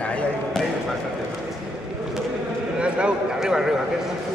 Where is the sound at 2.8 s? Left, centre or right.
Centre.